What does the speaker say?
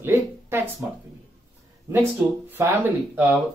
ಅಲ್ಲಿ ಟ್ಯಾಕ್ಸ್ ಮಾಡ್ತೀವಿ. Next family.